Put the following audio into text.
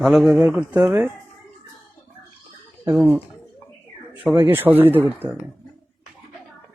ভালো ব্যবহার করতে হবে এবং সবাইকে সহযোগিতা করতে হবে।